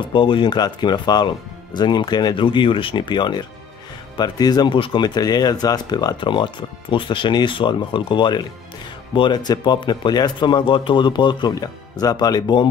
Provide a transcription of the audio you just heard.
Pogođen kratkim rafalom. Za njim krene drugi jurišni pionir. Partizan puškomitraljezac zaspe vatrom otvor. Ustaše nisu odmah odgovorili. Borac se popne po ljestvama gotovo do potkrovlja. Zapali bombu.